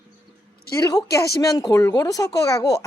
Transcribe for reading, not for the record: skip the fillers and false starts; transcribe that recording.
7개 하시면 골고루 섞어가고.